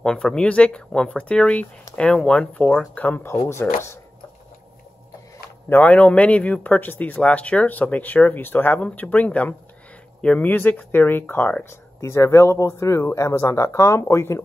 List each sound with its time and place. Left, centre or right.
0.0 s speech: centre
2.9 s speech: left
3.3 s speech: left
5.7 s speech: left
11.7 s speech: left